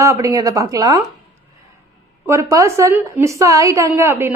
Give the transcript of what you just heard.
அப்படிங்கிறத பார்க்கலாம். ஒரு பர்சன் மிஸ் ஆயிட்டாங்க அப்படின்னா.